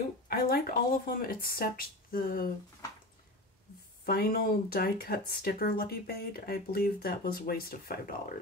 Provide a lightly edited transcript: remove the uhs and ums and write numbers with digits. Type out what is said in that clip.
I liked all of them except the vinyl die cut sticker lucky bag. I believe that was a waste of $5.